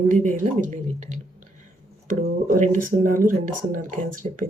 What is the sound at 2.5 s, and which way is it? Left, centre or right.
Speech, right.